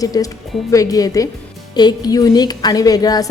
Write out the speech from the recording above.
Taste खूप वेगळी येते. एक युनिक आणि वेगळा असा.